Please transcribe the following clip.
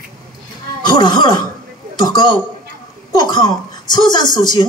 好啦好啦，大哥，我看此件事情。